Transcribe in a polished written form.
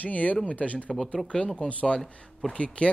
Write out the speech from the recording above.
Dinheiro, muita gente acabou trocando o console porque quer.